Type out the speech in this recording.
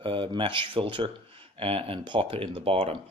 mesh filter and pop it in the bottom.